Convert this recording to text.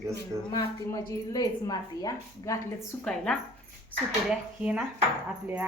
जास्त. माती म्हणजे लयच माती या घातल्यात सुकायला, सुकड्या हे ना आपल्या.